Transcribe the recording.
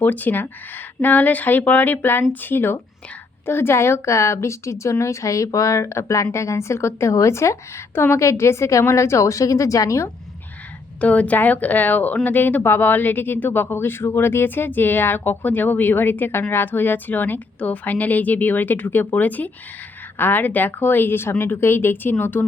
পরছি না, নাহলে শাড়ি পরারই প্ল্যান ছিল। তো যাই হোক, বৃষ্টির জন্যই শাড়ি পরার প্ল্যানটা ক্যান্সেল করতে হয়েছে। তো আমাকে এই ড্রেসে কেমন লাগছে অবশ্যই কিন্তু জানিও। তো যাই হোক, অন্যদিকে কিন্তু বাবা অলরেডি কিন্তু বকাবকি শুরু করে দিয়েছে যে আর কখন যাবো বিয়েবাড়িতে, কারণ রাত হয়ে যাচ্ছিলো অনেক। তো ফাইনালি এই যে বিয়েবাড়িতে ঢুকে পড়েছি। আর দেখো এই যে সামনে ঢুকেই দেখছি নতুন।